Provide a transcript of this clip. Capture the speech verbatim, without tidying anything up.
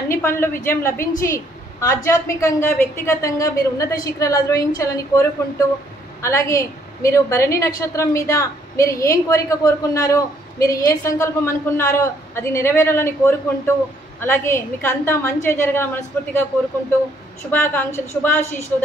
అన్ని పనులు విజయం లభించి ఆధ్యాత్మికంగా, వ్యక్తిగతంగా మీరు ఉన్నత శిఖరాలు అధిరోహించాలని కోరుకుంటూ, అలాగే మీరు భరణి నక్షత్రం మీద మీరు ఏం కోరిక కోరుకున్నారో, మీరు ఏ సంకల్పం అనుకున్నారో అది నెరవేరాలని కోరుకుంటూ, అలాగే మీకు అంతా మంచి జరగాలని మనస్ఫూర్తిగా కోరుకుంటూ శుభాకాంక్షలు, శుభాశీస్సులు.